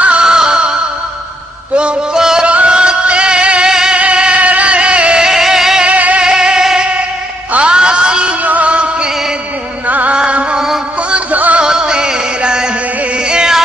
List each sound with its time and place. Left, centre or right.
0.2 s music: centre
2.1 s music: centre
2.4 s music: right
4.4 s a sound: right
5.2 s a sound: centre
5.9 s music: right
6.2 s music: centre
7.5 s a sound: right
8.5 s music: right
9.8 s music: right
10.1 s music: right
11.3 s music: right
11.6 s music: right
13.3 s a sound: centre